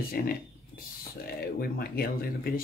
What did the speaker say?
In it, so we might get a little bit of